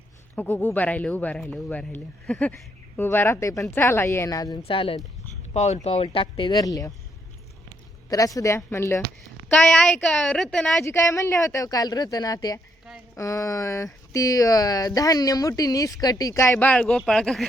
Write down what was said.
हो, उभा राहिलं, उभा राहिलं, उभा राहिलं, उभा राहते पण चाला येईना अजून, चालत पाऊल पाऊल टाकते धरल्या. तर असू द्या म्हणलं. काय आहे का रतन आजी काय म्हणल्या होत्या काल रतन आत्या? ती धान्य मोठी निसकटी काय बाळ गोपाळ का?